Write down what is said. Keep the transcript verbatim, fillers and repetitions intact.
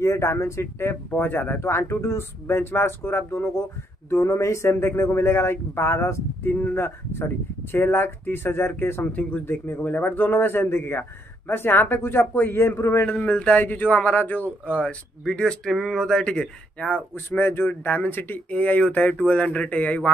ये डायमेंसिटी बहुत ज़्यादा है। तो AnTuTu benchmark score आप दोनों को दोनों में ही सेम देखने को मिलेगा, लाइक बारह तीन सॉरी छः लाख तीस हज़ार के समथिंग कुछ देखने को मिलेगा, बट दोनों में सेम दिखेगा। बस यहाँ पे कुछ आपको ये इंप्रूवमेंट मिलता है कि जो हमारा जो वीडियो स्ट्रीमिंग होता है, ठीक है, यहाँ उसमें जो डायमेंसिटी ए आई होता है twelve hundred ए आई, वहाँ।